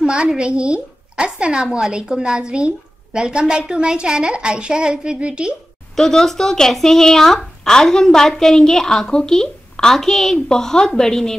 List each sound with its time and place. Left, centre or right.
0.0 s a woman's voice: centre
5.9 s speech: centre